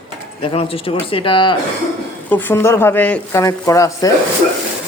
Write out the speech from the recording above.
দেখানোর চেষ্টা করছি। এটা খুব সুন্দরভাবে কানেক্ট করা আছে।